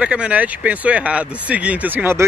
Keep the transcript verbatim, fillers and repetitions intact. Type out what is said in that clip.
A caminhonete pensou errado. Seguinte, assim, uma